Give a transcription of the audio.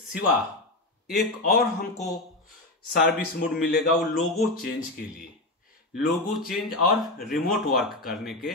सिवा एक और हमको सर्विस मोड मिलेगा, वो लोगो चेंज के लिए, लोगो चेंज और रिमोट वर्क करने के।